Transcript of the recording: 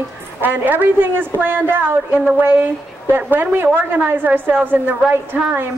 And everything is planned out in the way that when we organize ourselves in the right time,